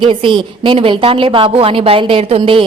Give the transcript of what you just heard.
నేను వెళ్తానులే బాబు అని బయలుదేరుతుంది.